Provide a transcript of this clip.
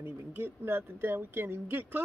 Even get nothing down. We can't even get close.